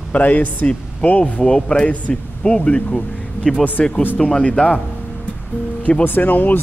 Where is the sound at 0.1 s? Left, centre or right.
Left.